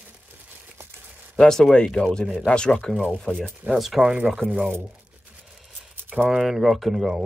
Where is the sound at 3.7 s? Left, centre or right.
Centre.